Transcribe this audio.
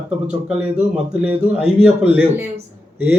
రక్తపు చుక్క లేదు, మత్తు లేదు, ఐవీఎఫ్ లేవు. లేవు సార్. ఏ.